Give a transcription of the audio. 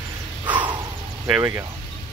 There we go.